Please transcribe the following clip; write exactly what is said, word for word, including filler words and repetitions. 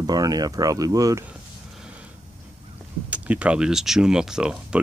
Barney, I probably would. He'd probably just chew 'em up though. But